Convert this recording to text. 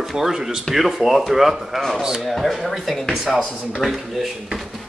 The floors are just beautiful all throughout the house. Oh yeah, everything in this house is in great condition.